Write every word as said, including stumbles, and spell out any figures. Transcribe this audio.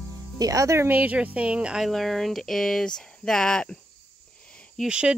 The other major thing I learned is that you should